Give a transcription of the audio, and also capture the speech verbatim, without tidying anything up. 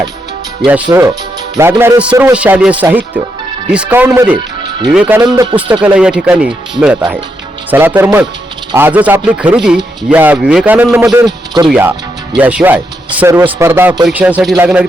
यासह लागणारे सर्व शालेय साहित्य डिस्काउंटमध्ये विवेकानंद पुस्तकालय या ठिकाणी मिळत आहे. चला तर मग आजच आपली खरेदी या विवेकानंदमध्ये करूया. याशिवाय सर्व स्पर्धा परीक्षांसाठी लागणारी.